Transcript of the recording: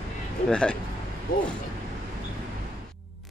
Nee.